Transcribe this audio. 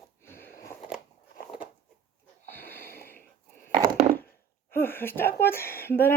Фух, ось так от беремо.